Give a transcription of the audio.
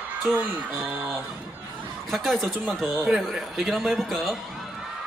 좀 가까이서 좀만 더 그래요. 얘기를 한번 해볼까요?